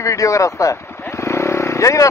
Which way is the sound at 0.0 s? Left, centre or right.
Left.